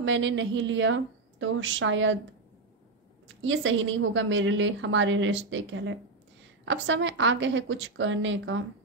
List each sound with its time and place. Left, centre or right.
0.0 s a woman's voice: right
3.3 s a woman's voice: right